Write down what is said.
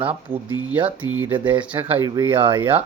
പുതിയ തീരദേശ ഹൈവേയായ.